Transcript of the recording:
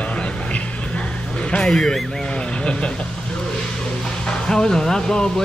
来买。太远了。他为什么他不知道会不会？